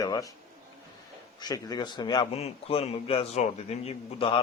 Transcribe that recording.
Var. Bu şekilde göstereyim. Ya bunun kullanımı biraz zor. Dediğim gibi bu daha